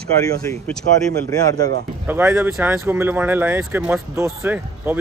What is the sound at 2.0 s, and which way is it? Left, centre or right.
Speech, centre.